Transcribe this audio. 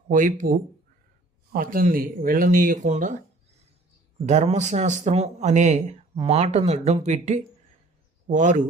వైపు అతన్ని వెళ్ళనీయకుండా ధర్మశాస్త్రం అనే మాటను అడ్డం పెట్టి వారు.